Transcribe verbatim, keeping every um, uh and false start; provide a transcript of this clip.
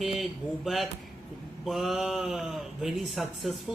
Go back বা very successful.